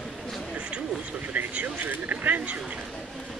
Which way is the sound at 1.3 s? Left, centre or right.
Right.